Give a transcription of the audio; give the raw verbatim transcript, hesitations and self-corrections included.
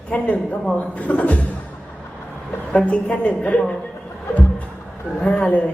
แค่หนึ่งก็พอ ความจริงแค่หนึ่งก็พอ ถึงห้าเลย